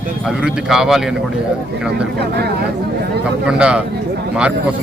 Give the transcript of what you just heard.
అభివృద్ధి కావాలి అని కూడా ఇక్కడ అందరూ కోరుకుంటున్నారు. తప్పకుండా మార్పు కోసం.